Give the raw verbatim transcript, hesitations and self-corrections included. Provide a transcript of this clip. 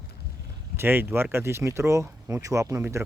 જય દ્વારકાધીશ મિત્રો, હું છું આપનો મિત્ર.